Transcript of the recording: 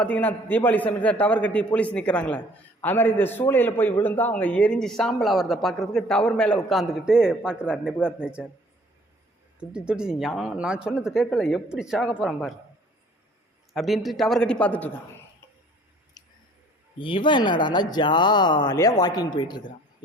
பார்த்தீங்கன்னா தீபாவளி சமயத்தில் டவர் கட்டி போலீஸ் நிற்கிறாங்களே, அது மாதிரி இந்த சூளையில் போய் விழுந்தா அவங்க எரிஞ்சு சாம்பல் ஆகிறத பார்க்குறதுக்கு டவர் மேலே உட்காந்துக்கிட்டு பார்க்குறாரு நெபுகாத்நேச்சார். துட்டி துட்டி நான் சொன்னதை கேட்கல, எப்படி சாக போகிறான் பாரு அப்படின்ட்டு டவர் கட்டி பார்த்துட்டு இருக்கான். இவன் என்னடானா ஜாலியாக வாக்கிங் போயிட்டு இருக்கிறான்.